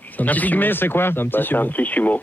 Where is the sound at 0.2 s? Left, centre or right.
Left.